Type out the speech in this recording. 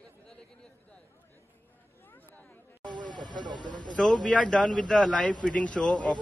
So we are done with the live feeding show of